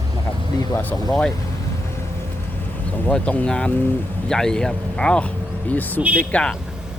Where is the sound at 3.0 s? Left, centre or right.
Left.